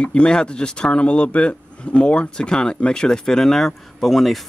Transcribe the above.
You may have to just turn them a little bit more to kind of make sure they fit in there, but when they